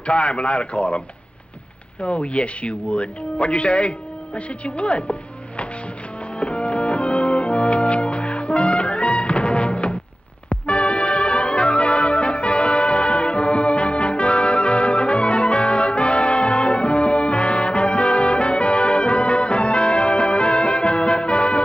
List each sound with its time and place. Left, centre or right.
0.0 s speech: left
2.0 s speech: left
6.3 s music: left